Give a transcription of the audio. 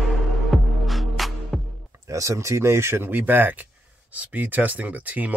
SMT Nation, we back. Speed testing the Temu.